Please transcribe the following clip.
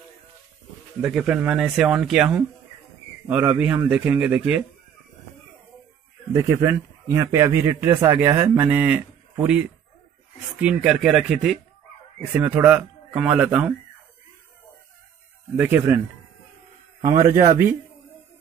देखिए फ्रेंड, मैंने इसे ऑन किया हूँ और अभी हम देखेंगे। देखिए फ्रेंड, यहाँ पे अभी रिट्रेस आ गया है। मैंने पूरी स्क्रीन करके रखी थी, इसे मैं थोड़ा कमा लेता हूँ। देखिए फ्रेंड, हमारा जो अभी